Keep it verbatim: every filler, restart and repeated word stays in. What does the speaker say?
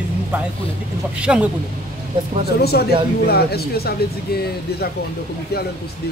Nou pa rekonèt e nou pa janm rekonèt. Selon sa dekri nou la, èske sa vle di gen dezakò anndan komite a lè n konsidere?